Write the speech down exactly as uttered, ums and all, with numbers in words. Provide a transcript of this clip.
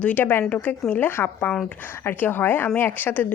দুইটা bento cake মিলে half pound আর কি হয়। আমি একসাথে।